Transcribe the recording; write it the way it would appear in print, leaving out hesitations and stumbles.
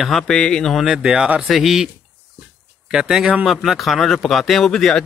यहाँ पे इन्होंने दियार से ही कहते हैं कि हम अपना खाना जो पकाते हैं वो भी दियार।